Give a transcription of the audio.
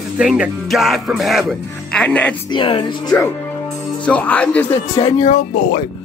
Thing to God from heaven. And that's the honest truth. So I'm just a 10-year-old boy.